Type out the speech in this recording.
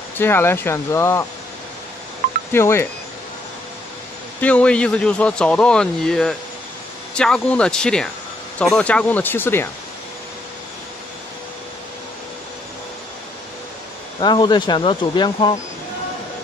接下来选择定位，定位意思就是说找到你加工的起点，找到加工的起始点，然后再选择走边框。